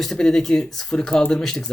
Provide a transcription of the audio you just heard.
Göztepe'deki sıfırı kaldırmıştık.